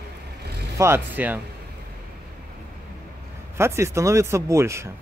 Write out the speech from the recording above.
Фатсия. Фатсии становится больше.